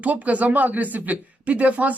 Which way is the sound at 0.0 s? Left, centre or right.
Right.